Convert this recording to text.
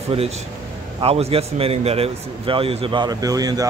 Footage. I was guesstimating that its value is about $1 billion.